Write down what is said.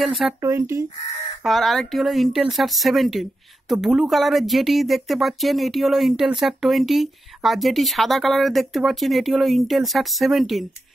ইন্টেলস্যাট 20 আর আরেকটি হলো ইন্টেলস্যাট 17। তো ব্লু কালারের যেটি দেখতে পাচ্ছেন এটি হলো ইন্টেলস্যাট 20, আর যেটি সাদা কালারের দেখতে পাচ্ছেন এটি হলো ইন্টেলস্যাট 17।